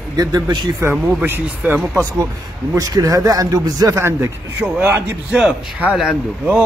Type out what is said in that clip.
قدم باش يفهموا parce que المشكل هذا عنده بزاف عندك. شوف عندي بزاف. شحال عنده؟